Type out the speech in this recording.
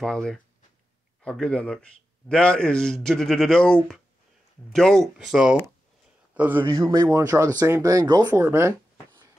Pile there. How good that looks. That is dope. Dope. So, those of you who may want to try the same thing, go for it, man.